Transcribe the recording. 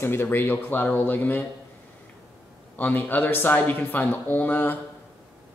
Going to be the radial collateral ligament. On the other side, you can find the ulna.